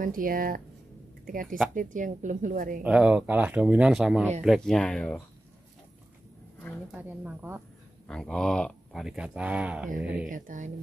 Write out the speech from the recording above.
Dia ketika di split yang belum keluar yang Oh, kalah dominan sama blacknya ya. Nah, ini varian mangkok. Mangkok variegata. Ya, variegata ini.